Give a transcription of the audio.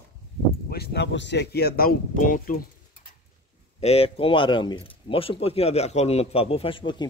Vou ensinar você aqui a dar o ponto com o arame. Mostra um pouquinho a coluna, por favor. Faz um pouquinho.